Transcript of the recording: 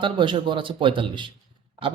তার বয়সের গড় আছে 45।